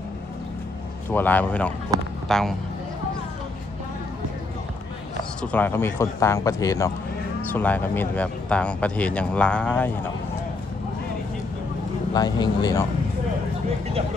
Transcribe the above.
ທົວຫຼາຍບໍ່ພີ່ນ້ອງ? ຄົນຕ່າງ ສ່ວນຫຼາຍກໍມີຄົນຕ່າງປະເທດເນາະ ສ່ວນຫຼາຍກໍມີແບບຕ່າງປະເທດຫຍັງຫຼາຍເນາະ ຫຼາຍແຮງອີ່ຫຼີເນາະ.